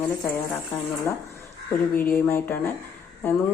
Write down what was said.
എങ്ങനെ തയ്യാറാക്കാമെന്നുള്ള ഒരു വീഡിയോയുമായിട്ടാണ്.